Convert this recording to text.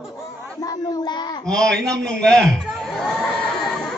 Namlung le. Inamlung le.